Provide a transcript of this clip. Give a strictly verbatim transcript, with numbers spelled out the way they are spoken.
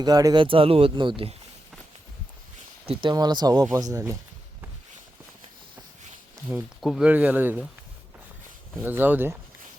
गाडी काय चालू होत नव्हती. तिथे मला सव्वा पाच झाले. खूप वेळ गेला तिथं. म्हणलं जाऊ दे.